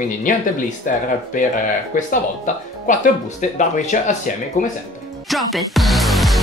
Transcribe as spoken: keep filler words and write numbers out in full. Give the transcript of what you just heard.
Quindi niente blister per questa volta, quattro buste da aprirci assieme come sempre. Drop it.